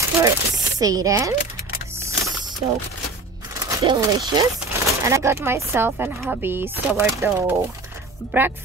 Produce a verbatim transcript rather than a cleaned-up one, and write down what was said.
For Satan. So delicious. And I got myself and hubby sourdough breakfast.